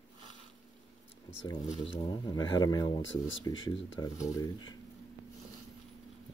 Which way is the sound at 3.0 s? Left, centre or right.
Left.